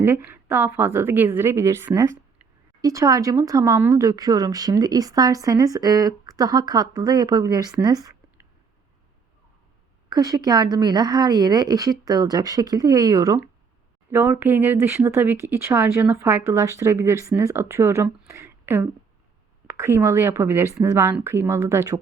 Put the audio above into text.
Daha fazla da gezdirebilirsiniz. İç harcımın tamamını döküyorum şimdi. İsterseniz daha katlı da yapabilirsiniz. Kaşık yardımıyla her yere eşit dağılacak şekilde yayıyorum. Lor peyniri dışında tabii ki iç harcını farklılaştırabilirsiniz. Atıyorum kıymalı yapabilirsiniz. Ben kıymalı da çok